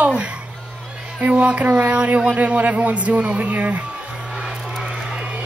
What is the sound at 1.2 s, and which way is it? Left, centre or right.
Speech, right.